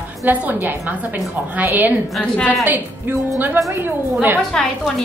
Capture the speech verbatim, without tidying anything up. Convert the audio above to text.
และส่วนใหญ่มักจะเป็นของ high-end มันถึงจะติดอยู่งั้นมันไม่อยู่ เรา เนี่ย ก็ใช้ตัวนี้